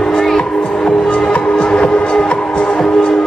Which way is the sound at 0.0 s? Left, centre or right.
Centre.